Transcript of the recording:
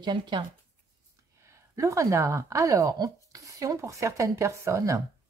Quelqu'un. Le renard. Alors, attention pour certaines personnes.